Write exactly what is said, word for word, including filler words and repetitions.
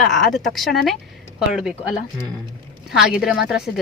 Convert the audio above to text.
ಆದ ತಕ್ಷಣನೇ ಹೊರಡಬೇಕು ಅಲ್ಲ? ಹಾಗಿದ್ರೆ ಮಾತ್ರ ಸಿಗುತ್ತೆ.